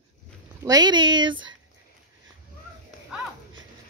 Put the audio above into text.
Ladies.